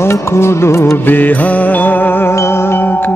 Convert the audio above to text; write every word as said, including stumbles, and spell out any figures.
কখনো বেহাগ।